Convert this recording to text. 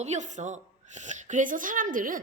법이었어. 그래서 사람들은